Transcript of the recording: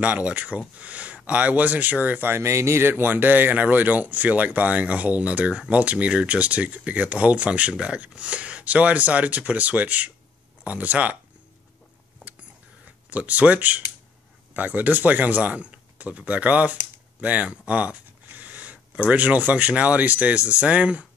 Not electrical. I wasn't sure if I may need it one day, and I really don't feel like buying a whole nother multimeter just to get the hold function back. So I decided to put a switch on the top. Flip switch, backlit display comes on. Flip it back off, bam, off. Original functionality stays the same.